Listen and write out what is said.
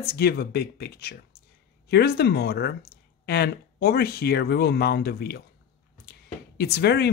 Let's give a big picture. Here's the motor, and over here we will mount the wheel. It's very